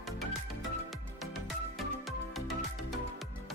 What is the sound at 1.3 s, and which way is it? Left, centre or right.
Music, centre.